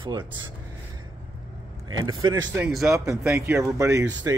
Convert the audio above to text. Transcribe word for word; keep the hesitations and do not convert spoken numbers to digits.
Foot. And to finish things up, and thank you everybody who stayed.